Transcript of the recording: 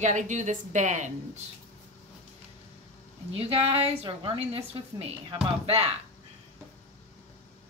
Got to do this bend. And you guys are learning this with me. How about that?